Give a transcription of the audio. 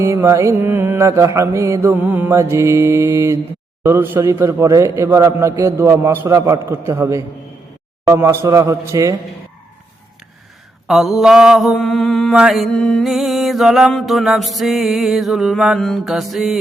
ইন্নাকা হামিদুম মাজিদ। দরুদ শরীফের পরে এবার আপনাকে দোয়া মাসুরা পাঠ করতে হবে। দোয়া মাসুরা হচ্ছে, আল্লাহুম্মা ইন্নী যালামতু নাফসি যুলমান।